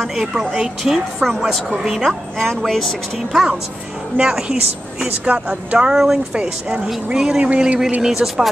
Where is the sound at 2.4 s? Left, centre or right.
Centre.